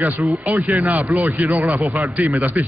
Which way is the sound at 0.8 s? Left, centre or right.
Right.